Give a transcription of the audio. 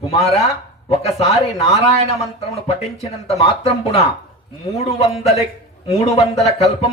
కుమారా, ఒకసారి నారాయణ మంత్రమును పఠించినంత మాత్రంపున 300 కల్పం.